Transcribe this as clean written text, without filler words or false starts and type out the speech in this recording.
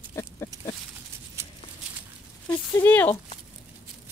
What's the deal?